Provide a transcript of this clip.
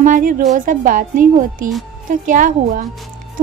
हमारी रोज़ अब बात नहीं होती तो क्या हुआ?